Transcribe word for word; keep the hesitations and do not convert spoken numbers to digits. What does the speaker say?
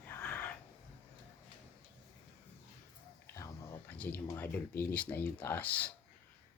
Yan. Kaya kung mapapansin nyo mga idol, finish na yung taas.